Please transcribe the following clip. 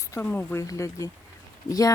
Тому вигляді. Я